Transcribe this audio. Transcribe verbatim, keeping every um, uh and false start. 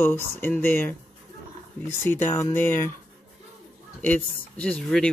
In there, you see down there, it's just really